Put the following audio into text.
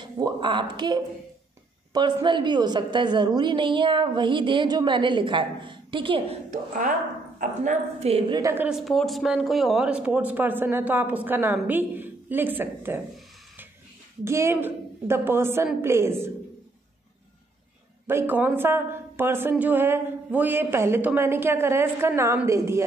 वो आपके पर्सनल भी हो सकता है, ज़रूरी नहीं है आप वही दें जो मैंने लिखा है, ठीक है। तो आप अपना फेवरेट अगर स्पोर्ट्समैन कोई और स्पोर्ट्स पर्सन है तो आप उसका नाम भी लिख सकते हैं। Game the person plays, भाई कौन सा पर्सन जो है वो, ये पहले तो मैंने क्या करा है, इसका नाम दे दिया।